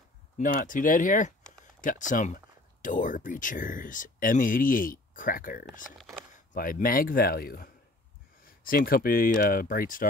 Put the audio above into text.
Not too dead here. Got some Door Breachers M88 crackers by MagValue. Same company, Bright Star.